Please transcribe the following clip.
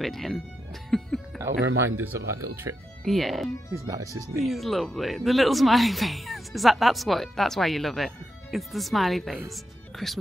Meridian. That'll remind us of our little trip. Yeah. He's nice, isn't he? He's lovely. The little smiley face. That's why you love it. It's the smiley face. Christmas.